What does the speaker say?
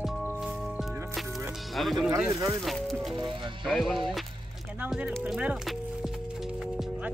Mira, qué bueno. Javi, buenos días. Javi, lo enganchó. Javi, buenos días. Aquí andamos en el primero.